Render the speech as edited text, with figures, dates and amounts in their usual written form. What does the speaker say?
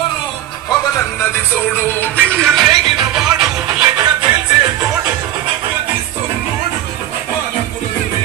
పవనన్నది చూడు, పిక్కలేగిన వాడు లెక్క తేల్చేటోడు, నిగ్గదీస్తున్నోడు. పాలకులను.